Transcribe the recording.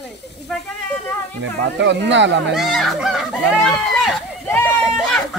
¿Y para qué me agarras a mí? Le va a tronar la mano.